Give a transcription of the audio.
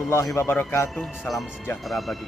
Warahmatullahi wabarakatuh. Salam sejahtera bagi